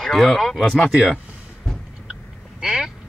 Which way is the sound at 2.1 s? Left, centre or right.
Centre.